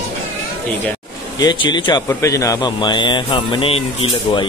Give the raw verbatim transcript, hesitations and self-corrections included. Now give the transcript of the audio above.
ठीक है। ये चिली चापर पे जनाब हम आए हैं, हमने इनकी लगवाई।